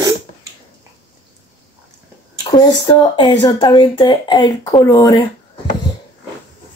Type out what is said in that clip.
Questo è esattamente il colore.